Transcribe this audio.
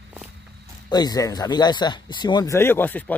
Pois é, meus amigos, esse ônibus aí, agora vocês podem.